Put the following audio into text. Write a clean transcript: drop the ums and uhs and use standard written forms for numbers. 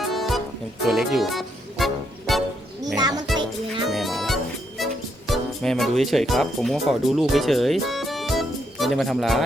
ยังตัวเล็กอยู่ ยีราฟมันเตะเลยนะ แม่มาแล้ว แม่มาดูเฉยๆครับ ผมก็ขอดูลูกเฉยๆไม่ได้มาทำร้าย